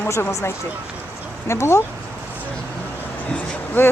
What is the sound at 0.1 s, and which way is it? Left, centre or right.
Speech, left.